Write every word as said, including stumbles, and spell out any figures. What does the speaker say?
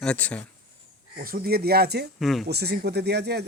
আচ্ছা। ওষুধ দিয়ে দেওয়া আছে, হুম। প্রসেসিং করতে দেওয়া আছে।